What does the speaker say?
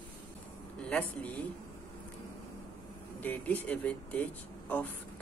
Lastly, the disadvantage of